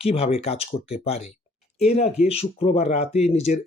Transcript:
কিভাবে কাজ করতে পারে। এর আগে শুক্রবার রাতে নিজের